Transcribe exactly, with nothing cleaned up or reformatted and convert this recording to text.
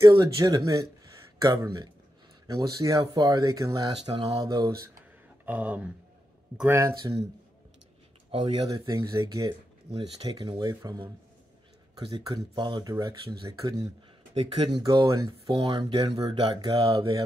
Illegitimate government. And we'll see how far they can last on all those um, grants and all the other things they get when it's taken away from them, because they couldn't follow directions. They couldn't, they couldn't go and form Denver dot gov. They have